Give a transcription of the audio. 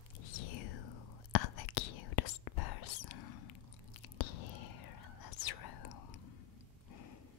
You are the cutest person here in this room.